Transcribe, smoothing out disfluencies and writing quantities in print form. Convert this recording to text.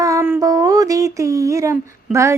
అంబోధితీరం.